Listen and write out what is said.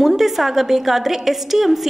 ಮುಂದೆ ಸಾಗಬೇಕಾದರೆ ಎಸ್ಡಿಎಂಸಿ.